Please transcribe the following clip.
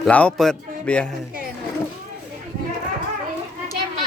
เราเปิดเบียร์ให้